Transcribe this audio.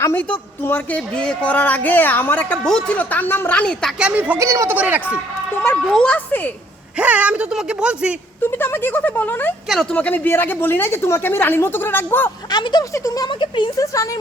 আমি তো তোমাকে বিয়ে করার আগে আমার একটা বউ ছিল, তার নাম রানী, তাকে আমি ফকিরের মতো করে রাখছি। তোমার বউ আছে? হ্যাঁ, আমি তো তোমাকে বলছি। তুমি তো আমাকে এই কথা বলো নাই। কেন, তোমাকে আমি বিয়ের আগে বলি নাই যে তোমাকে আমি রানীর মতো করে রাখবো? আমি তো ভাবছি তুমি আমাকে প্রিন্সেস রানীর।